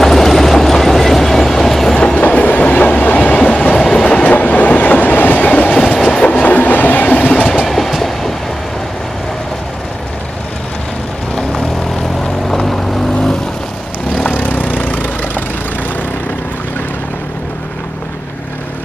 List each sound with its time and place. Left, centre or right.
0.0 s train: centre
2.0 s train: centre
2.2 s train: left; by 4.0 s centre
4.2 s train: left
5.7 s train: centre
6.2 s train: left
7.4 s train: centre
12.2 s vehicle: centre
14.3 s a sound: left